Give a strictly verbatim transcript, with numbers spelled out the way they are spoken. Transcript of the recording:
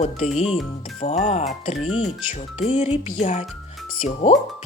Один, два, три, чотири, п'ять. Всього.